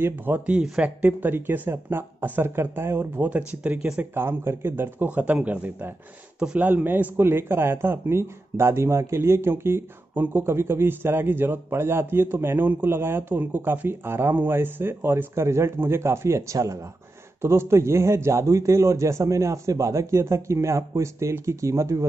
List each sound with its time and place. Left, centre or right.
0.0 s speech: right
4.1 s a man's voice: right